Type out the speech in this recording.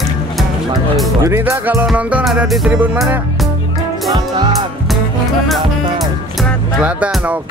Yunita kalau nonton ada di tribun mana? Selatan. Selatan, oke.